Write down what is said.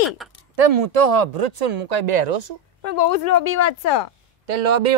તે હું તો હોભરું જ છું ને, હું કઈ બેરો છું? પણ બહુ જ લોબી વાત છે. તે લોબી.